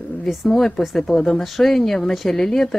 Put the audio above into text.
Весной, после плодоношения, в начале лета.